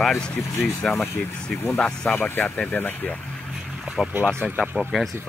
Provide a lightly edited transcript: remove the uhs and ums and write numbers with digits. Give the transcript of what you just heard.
Vários tipos de exame aqui, de segunda a sábado aqui atendendo aqui, ó. A população itapoquense.